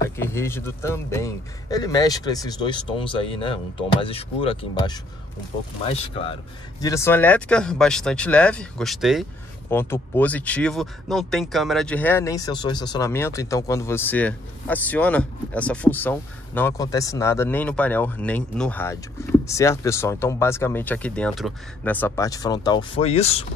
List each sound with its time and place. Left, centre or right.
0.2 s speech: centre